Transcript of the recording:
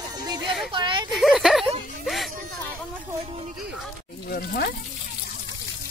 ভিডিঅ'টো কৰাই। নহয়।